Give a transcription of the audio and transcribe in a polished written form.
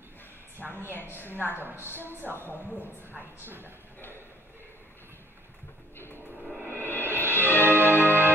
墙面是那种深色红木材质的。